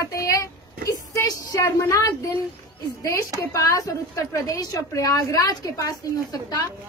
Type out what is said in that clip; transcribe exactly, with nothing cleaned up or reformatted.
है। इससे शर्मनाक दिन इस देश के पास और उत्तर प्रदेश और प्रयागराज के पास नहीं हो सकता।